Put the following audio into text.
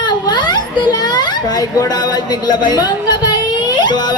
आवाज दिला. काय गोड आवाज निघला बाई. मग बाई. तो आवाज.